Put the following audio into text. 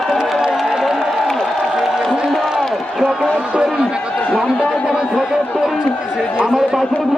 সুন্দর শখের তরি, নামটা যেমন শখের তরি, আমার পাশের।